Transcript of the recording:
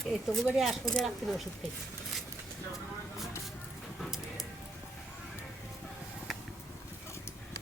এই তোকে বাড়ি আসবো যে রাত্রে ওষুধ খাইছি।